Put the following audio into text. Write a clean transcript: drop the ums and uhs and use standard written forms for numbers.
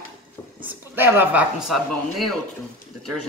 Se puder lavar com sabão neutro, detergente.